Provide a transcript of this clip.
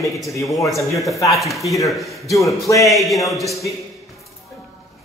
Make it to the awards. I'm here at the Factory Theatre doing a play, you know, just be.